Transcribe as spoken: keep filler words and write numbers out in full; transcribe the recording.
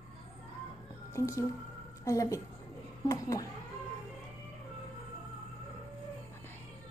Thank you. I love it. Mwah, mwah.